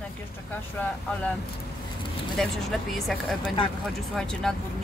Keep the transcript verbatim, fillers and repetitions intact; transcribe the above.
Jak jeszcze kaszle, ale wydaje mi się, że lepiej jest, jak będzie wychodził, słuchajcie, na dwór.